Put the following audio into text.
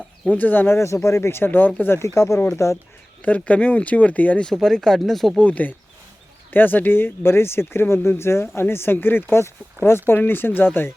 उंच जाणाऱ्या सुपारीपेक्षा डॉर्फ जाती का परवडतात? तर कमी उंचीवरती आणि सुपारी काढणं सोपं होते. त्यासाठी बरेच शेतकरी बंधूंचं आणि संकरित क्रॉस पॉलिनेशन जात आहे.